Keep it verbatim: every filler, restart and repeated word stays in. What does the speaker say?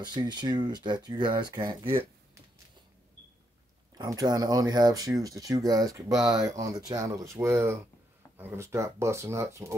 See shoes that you guys can't get. I'm trying to only have shoes that you guys can buy on the channel as well. I'm gonna start busting up some